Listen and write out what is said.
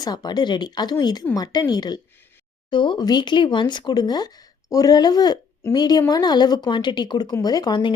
சாப்பாடு ரெடி. அதுவும் இது மட்டன் ஈரல். So weekly once கொடுங்க. ஓரளவு மீடியமான அளவு குவான்டிட்டி கொடுக்கும்போதே குழந்தைங்க.